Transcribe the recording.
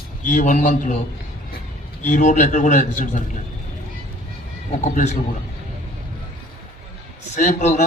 ఈ వన్ మంత్లో ఈ రోడ్లు ఎక్కడ కూడా యాక్సిడెంట్ జరగలేదు, ఒక్క ప్లేస్లో కూడా. Same programme.